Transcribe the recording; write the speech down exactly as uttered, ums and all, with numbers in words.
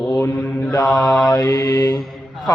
นใด